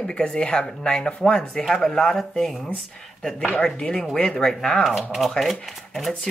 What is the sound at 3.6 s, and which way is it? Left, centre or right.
Speech, centre.